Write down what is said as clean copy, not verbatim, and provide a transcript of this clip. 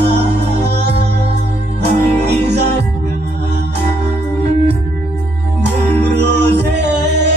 आंनि जायगा।